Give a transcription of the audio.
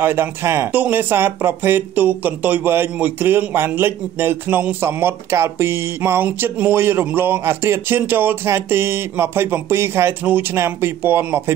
ឲ្យដឹងថា ទូកនេសាទប្រភេទទូកកន្ទុយវែងមួយគ្រឿងបានលិចនៅក្នុងសមុទ្រកាលពីម៉ោងជិតមួយរំលងអាធ្រាត្រ ឈានចូលថ្ងៃទី27ខែធ្នូឆ្នាំ2020។